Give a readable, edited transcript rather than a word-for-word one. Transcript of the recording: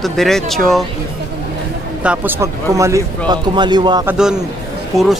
Diretso. Tapos pag kumaliwa ka doon, puro